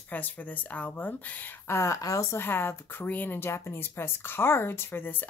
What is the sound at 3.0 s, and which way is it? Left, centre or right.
Speech, left.